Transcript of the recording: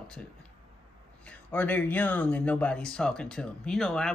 To. Or they're young and nobody's talking to them. You know, I